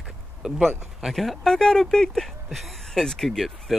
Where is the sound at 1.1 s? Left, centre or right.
Centre.